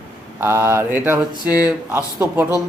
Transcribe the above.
আর এটা হচ্ছে আস্ত পটল।